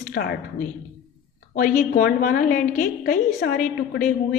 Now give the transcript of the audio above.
Start हुए और ये गोंडवाना लैंड के कई सारे टुकड़े हुए।